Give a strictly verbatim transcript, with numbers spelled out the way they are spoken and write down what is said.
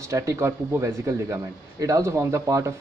Prostatic or pubovesical ligament. It also forms the part of